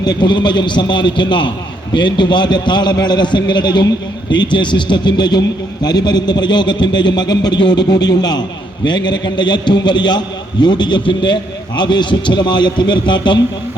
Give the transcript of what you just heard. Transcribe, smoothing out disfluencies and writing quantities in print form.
കുളിർമയും സമ്മാനിക്കുന്ന വേണ്ടുവാദ്യ താളമേള രസങ്ങളുടെയും DJ സിസ്റ്റത്തിന്റെയും കരിമരുന്ന് പ്രയോഗത്തിന്റെയും അകമ്പടിയോടുകൂടിയുള്ള വേങ്ങര കണ്ട ഏറ്റവും വലിയ UDFന്റെ ആവേശോജ്വലമായ തിമിർത്താട്ടം.